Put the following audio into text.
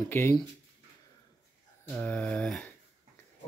Keng.